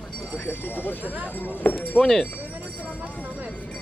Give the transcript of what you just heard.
Spune!